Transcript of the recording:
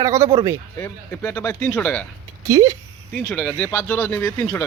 এটা কত পড়বে? এই পেয়ারটা ভাই 300 টাকা। কি? 300 টাকা, যে 5 জোড়া নেবে 300 টাকা।